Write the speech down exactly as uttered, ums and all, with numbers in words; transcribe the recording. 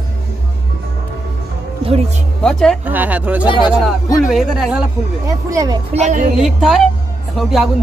ধরেছি। হচ্ছে? হ্যাঁ হ্যাঁ ধরেছে, ধরেছে। ফুলবে, এটা এক ফুলবে। হ্যাঁ ফুলবে, ফুলে গেলে লিক থাকে ওটি আগুন।